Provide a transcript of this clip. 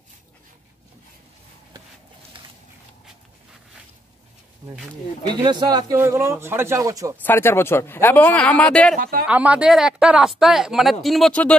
Business sir আজকে হয়ে গেল 4.5 বছর। 4.5 বছর। এবং আমাদের একটা রাস্তায় মানে 3 বছর ধরে।